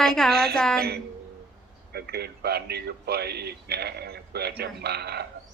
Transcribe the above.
ค่ะพระอาจารย์ เมื่อคืนฝันนี่ก็ปล่อยอีกนะเพื่อจะมา